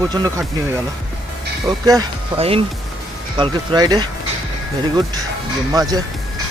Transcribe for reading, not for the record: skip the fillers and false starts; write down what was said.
প্রচণ্ড খাটনি হয়ে গেল। ওকে ফাইন, কালকে Friday, very good, জুম্মা আছে।